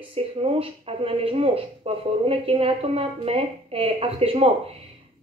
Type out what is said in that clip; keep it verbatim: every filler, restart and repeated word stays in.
Συχνούς αυνανισμούς που αφορούν εκείνα άτομα με ε, αυτισμό.